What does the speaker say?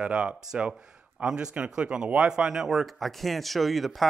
up. So I'm just going to click on the Wi-Fi network. I can't show you the